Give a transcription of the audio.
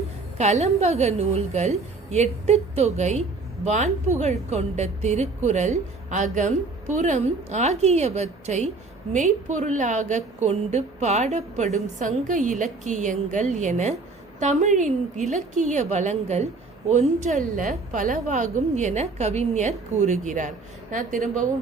கலம்பக நூல்கள், எட்டுத்தொகை, வான்புகழ் கொண்ட திருக்குறள், அகம், புறம் ஆகியவற்றை மெய்ப்பொருளாகக் கொண்டு பாடப்படும் சங்க இலக்கியங்கள் என தமிழின் இலக்கிய வளங்கள் ஒன்றல்ல பலவாகும் என கவிஞர் கூறுகிறார். நான் திரும்பவும்.